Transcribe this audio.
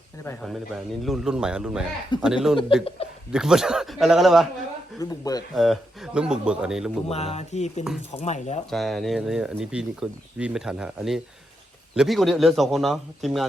ไม่ได้ไปครับ ไม่ได้ไปอันนี้รุ่นใหม่ครับรุ่นใหม่ครับอันนี้รุ่นดึกดึกอะไรกันเลยวะ รุ่นบุกเบิก เออรุ่นบุกเบิกอันนี้รุ่นบุกเบิก มา นะ ที่เป็นของใหม่แล้ว ใช่อันนี้พี่นี่ก็พี่ไม่ทันฮะอันนี้เหลือพี่คนเดียวเหลือสองคนเนาะทีมงาน